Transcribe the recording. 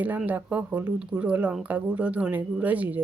দিলাম দেখো হলুদ গুঁড়ো, লঙ্কা গুঁড়ো, ধনে গুঁড়ো, জিরে।